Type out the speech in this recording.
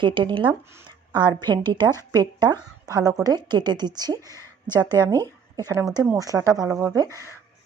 কেটে নিলাম। আর ভেন্ডিটার পেটটা ভালো করে কেটে দিচ্ছি, যাতে আমি এখানের মধ্যে মশলাটা ভালোভাবে।